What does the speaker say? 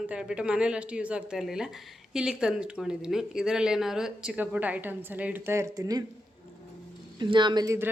ಅಂತ ಹೇಳ್ಬಿಟ್ಟು ಮನೇಲಿ ಅಷ್ಟು ಯೂಸ್ ಆಗ್ತಾ ಇರಲಿಲ್ಲ, ಇಲ್ಲಿಗೆ ತಂದು ಇಟ್ಕೊಂಡಿದ್ದೀನಿ. ಇದರಲ್ಲಿ ಏನಾದ್ರು ಚಿಕ್ಕ ಪುಟ್ಟ ಐಟಮ್ಸ್ ಎಲ್ಲ ಇಡ್ತಾ ಇರ್ತೀನಿ. ಆಮೇಲೆ.